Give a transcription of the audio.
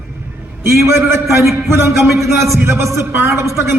ഇവരുടെ curriculum committee syllabus പാഠപുസ്തകം.